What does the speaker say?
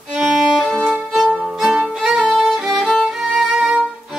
(no speech)